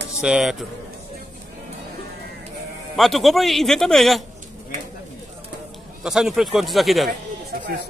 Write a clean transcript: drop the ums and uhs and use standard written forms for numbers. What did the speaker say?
Certo. Mas tu compra e vende também, né? Tá saindo o preço quanto isso aqui, Deda? Esses